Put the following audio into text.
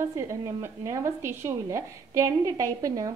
Nervous ടിഷ്യൂവിൽ രണ്ട് type.